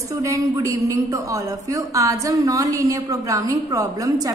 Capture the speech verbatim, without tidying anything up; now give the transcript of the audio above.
Student, good evening to all of you. आज हम non linear programming problem.